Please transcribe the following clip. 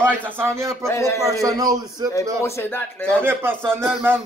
Ouais, ça s'en vient un peu trop personnel ici, là. Prochaine date, Ça s'en vient personnel, man.